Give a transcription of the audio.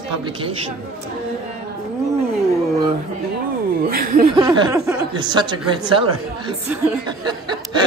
Publication? Ooh, ooh. You're such a great seller.